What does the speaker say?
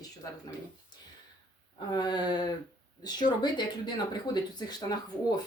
Що зараз на мені. Що робити, як людина приходить у цих штанах в офіс?